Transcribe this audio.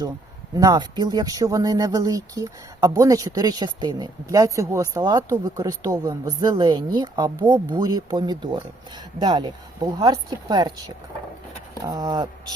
Навпіл, якщо вони невеликі, або на 4 частини. Для цього салату використовуємо зелені або бурі помідори. Далі, болгарський перчик.